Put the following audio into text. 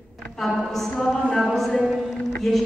Pak oslava narození Ježíše.